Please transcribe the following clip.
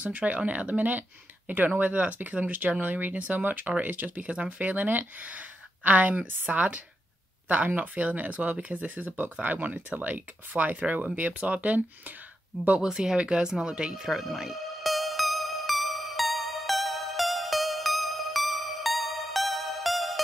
Concentrate on it at the minute. I don't know whether that's because I'm just generally reading so much or it is just because I'm feeling it. I'm sad that I'm not feeling it as well, because this is a book that I wanted to like fly through and be absorbed in. But we'll see how it goes and I'll update you throughout the night.